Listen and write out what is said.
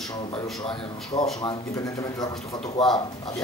Sono Paolo Solagna l'anno scorso, ma indipendentemente da questo fatto qua abbiamo.